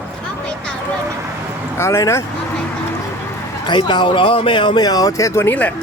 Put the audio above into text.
เอาไข่เต่าด้วยไหม อะไรนะ เอาไข่เต่าด้วยไหม ไข่เต่าเหรอไม่เอาไม่เอาแค่ตัวนี้แหละ